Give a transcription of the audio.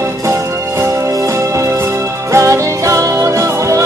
Riding on a horse.